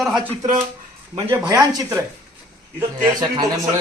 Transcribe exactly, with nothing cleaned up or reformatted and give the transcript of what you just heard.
हा चित्र म्हणजे भयान चित्र आहे. अशा खाण्यामुळे.